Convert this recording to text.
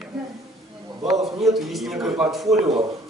Баллов нет, есть некое портфолио.